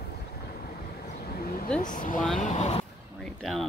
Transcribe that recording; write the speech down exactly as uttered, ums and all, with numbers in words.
And this one is right down.